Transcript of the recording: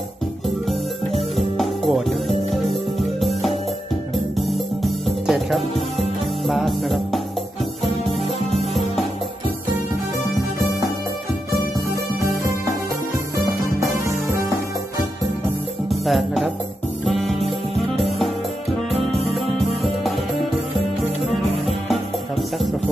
โหวดนะ 7ครับ บาสนะครับ 8นะครับ ครับแซกโซโฟ